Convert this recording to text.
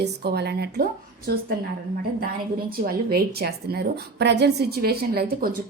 చేసుకోవాలన్నట్లు చూస్తున్నారు అనమాట. దాని గురించి వాళ్ళు వెయిట్ చేస్తున్నారు. ప్రజెంట్ సిచ్యువేషన్లో అయితే కొంచెం.